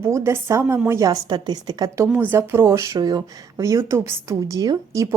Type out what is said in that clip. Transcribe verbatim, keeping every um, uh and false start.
Буде саме моя статистика, тому запрошую в YouTube студію і.